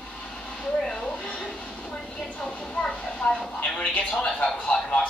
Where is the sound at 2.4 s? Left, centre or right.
Centre.